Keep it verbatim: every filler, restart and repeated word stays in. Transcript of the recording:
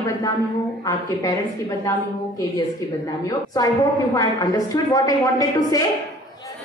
बदनामी हो, आपके पेरेंट्स की बदनामी हो, के वी एस की बदनामी हो। So I hope you have understood what I wanted to say.